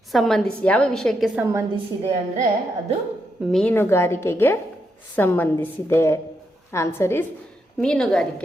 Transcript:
ಸಂಬಂಧಿಸಿ, ಯಾವ ವಿಷಯಕ್ಕೆ ಸಂಬಂಧಿಸಿದೆ ಅಂದರೆ ಅದು ಮೀನುಗಾರಿಕೆಗೆ ಸಂಬಂಧಿಸಿದೆ. ಆನ್ಸರ್ is ಮೀನುಗಾರಿಕೆ.